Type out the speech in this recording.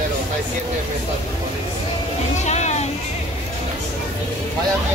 Hay siete mesas disponibles. And Sean. Vayan.